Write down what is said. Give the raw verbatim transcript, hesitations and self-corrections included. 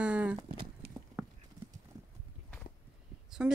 Ils sont bien.